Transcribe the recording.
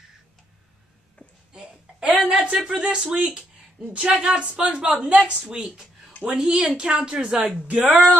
And that's it for this week. Check out SpongeBob next week when he encounters a girl.